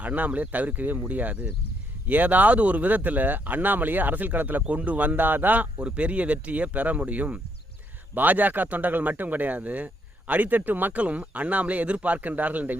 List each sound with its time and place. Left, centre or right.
0.0 s speech: right
5.8 s speech: right